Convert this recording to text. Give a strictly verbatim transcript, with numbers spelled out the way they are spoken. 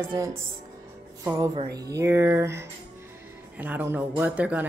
Presents for over a year, and I don't know what they're gonna